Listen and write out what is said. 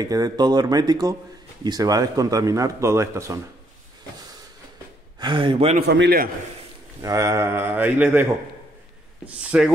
Quede todo hermético y se va a descontaminar toda esta zona. Ay, bueno, familia, ahí les dejo.